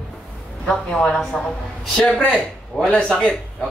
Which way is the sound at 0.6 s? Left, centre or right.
Centre.